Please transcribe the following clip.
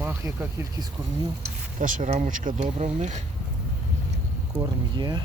Ах, яка кількість кормів. Та ще рамочка добра в них. Корм є.